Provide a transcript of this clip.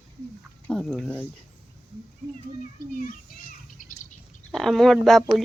સારું રાજ. આ મોટ બાપુ.